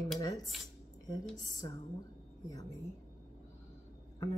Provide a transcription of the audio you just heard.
Minutes. It is so yummy. I'm